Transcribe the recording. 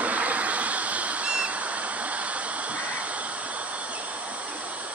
(no speech)